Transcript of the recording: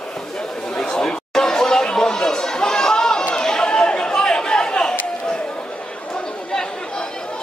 There's a nice move.